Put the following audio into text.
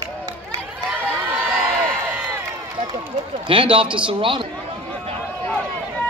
Hand off to Serrano.